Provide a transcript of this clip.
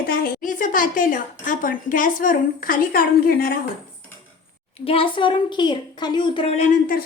आहे. खीरीचं पातेलं आपण गॅसवरून खाली काढून घेणार आहोत. गॅसवरून खीर खाली उतरवल्यानंतर.